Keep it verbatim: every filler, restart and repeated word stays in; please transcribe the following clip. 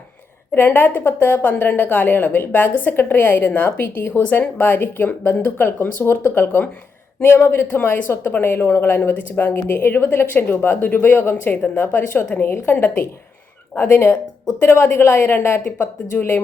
രണ്ടായിരത്തി പത്ത് പന്ത്രണ്ട് കാലയളവിൽ ബാങ്ക് സെക്രട്ടറിയായിരുന്ന പി ടി ഹുസൈൻ ഭാര്യയ്ക്കും ബന്ധുക്കൾക്കും സുഹൃത്തുക്കൾക്കും നിയമവിരുദ്ധമായി സ്വത്ത് പണയ ലോണുകൾ അനുവദിച്ച് ബാങ്കിന്റെ എഴുപത് ലക്ഷം രൂപ ദുരുപയോഗം ചെയ്തെന്ന് പരിശോധനയിൽ കണ്ടെത്തി. അതിന് ഉത്തരവാദികളായ രണ്ടായിരത്തി പത്ത് ജൂലൈ.